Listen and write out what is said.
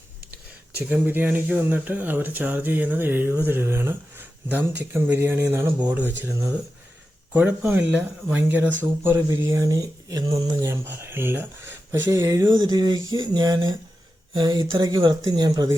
Chicken ബിരിയാണിക്ക് വന്നിട്ട് അവർ charge ചെയ്യുന്നത് 70 രൂപയാണ്. ദം ചിക്കൻ ബിരിയാണി എന്നാണ് ബോർഡ് വെച്ചിരുന്നത്. കുഴപ്പമില്ല, ഭയങ്കര സൂപ്പർ ബിരിയാണി എന്നൊന്നും ഞാൻ പറയില്ല. പക്ഷേ 70 രൂപയ്ക്ക് ഞാൻ ഇത്രയ്ക്ക് വൃത്തി ഞാൻ.